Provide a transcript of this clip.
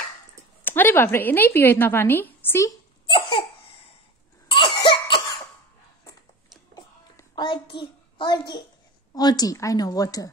अरे बाप रे, नहीं पियो इतना पानी। सी। Oti, I know water.